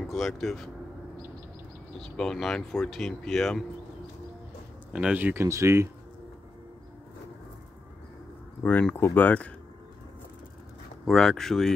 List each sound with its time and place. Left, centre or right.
0.0 s speech: centre
2.0 s speech: centre
4.9 s speech: centre
5.3 s speech: right
8.6 s speech: left
11.1 s speech: centre